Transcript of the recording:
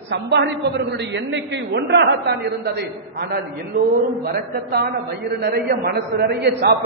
சம்பாதிப்பவர்களுடைய எண்ணிக்கை ஒன்றாகத்தான் இருந்தது. ஆனால் எல்லோரும் வரக்கத்தான வயிறு நிறைய மனசு நிறைய சாப்பிட்டு.